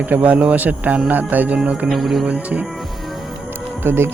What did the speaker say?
একটা ভালোবাসার টান না, তাই জন্য ওকে নুবড়ি বলছি। তো দেখি।